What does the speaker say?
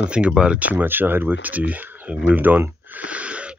Don't think about it too much. I had work to do. I moved on.